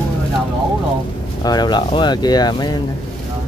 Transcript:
Đào lỗ luôn. Đào lỗ kia mấy.